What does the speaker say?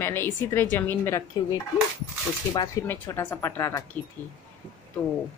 मैंने इसी तरह ज़मीन में रखे हुए थी। उसके बाद फिर मैं छोटा सा पटरा रखी थी। तो।